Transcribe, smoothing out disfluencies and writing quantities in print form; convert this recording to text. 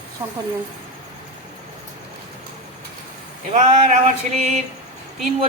শঙ্খ নিয়ে। এবার আমার ছেলের 3 বছর।